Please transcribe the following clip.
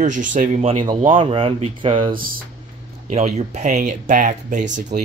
You're saving money in the long run because, you know, you're paying it back basically.